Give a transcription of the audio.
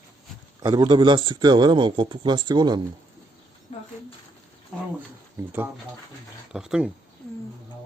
Hadi burada bir lastik daha var ama o kopuk lastik olan mı? Bakayım. Burada. Taktın mı?